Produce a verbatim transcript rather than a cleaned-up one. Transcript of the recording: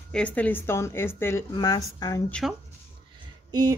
Este listón es del más ancho y